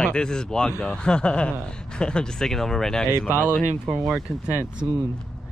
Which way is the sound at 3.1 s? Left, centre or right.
Right.